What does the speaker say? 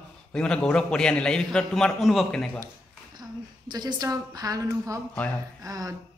হৈ মাত্ৰ গৌৰৱ কঢ়িয়াই আনিলা। এই ক্ষেত্ৰত তোমাৰ অনুভৱ কেনেকুৱা? যথেষ্ট ভাল অনুভৱ। হয় হয়।